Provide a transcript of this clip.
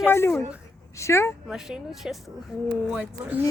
Малюй. Що? Машину часу. Ой.